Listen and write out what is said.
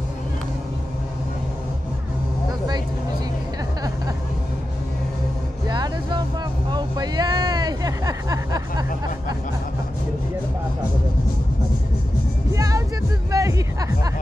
Dat is betere muziek. Ja, dat is wel van opa. Yeah! Ja, zit het mee.